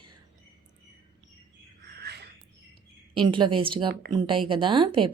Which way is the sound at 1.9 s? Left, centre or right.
Right.